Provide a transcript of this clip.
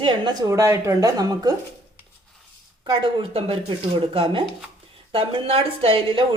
എണ്ണ ചൂടായിട്ടുണ്ട്. നമുക്ക് കടുക് ഉഴുത്തം പരിപ്പ് ഇട്ട് കൊടുക്കാമേ. തമിഴ്നാട് സ്റ്റൈലിലെ.